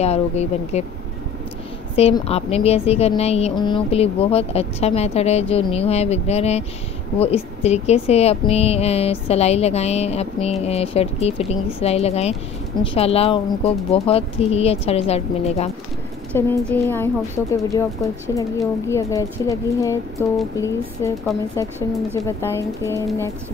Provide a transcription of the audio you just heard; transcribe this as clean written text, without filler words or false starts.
तैयार हो गई बनके। सेम आपने भी ऐसे ही करना है। ये उन लोगों के लिए बहुत अच्छा मेथड है जो न्यू है, बिगनर है, वो इस तरीके से अपनी सिलाई लगाएं, अपनी शर्ट की फ़िटिंग की सिलाई लगाएं, इंशाल्लाह उनको बहुत ही अच्छा रिज़ल्ट मिलेगा। चलें जी, I hope so कि वीडियो आपको अच्छी लगी होगी। अगर अच्छी लगी है तो please comment section में मुझे बताएं कि नेक्स्ट।